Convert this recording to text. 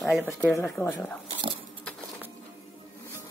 Vale, pues quieres la escoba sola.